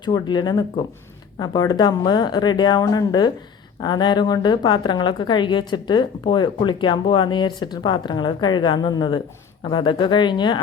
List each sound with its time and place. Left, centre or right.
0.0 s a woman's voice: centre